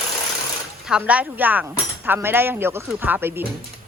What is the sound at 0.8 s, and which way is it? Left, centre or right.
Speech, centre.